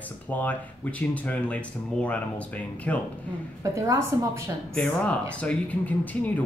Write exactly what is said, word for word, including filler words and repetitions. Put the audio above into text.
Supply, which in turn leads to more animals being killed. Mm. But there are some options. There are. Yeah. So you can continue to